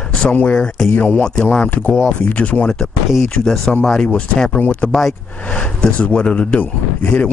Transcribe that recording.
somewhere and you don't want the alarm to go off and you just want it to page you that somebody was tampering with the bike, this is what it'll do. You hit it.